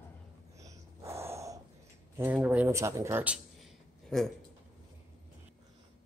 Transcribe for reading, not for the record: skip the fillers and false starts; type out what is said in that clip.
And a random shopping cart.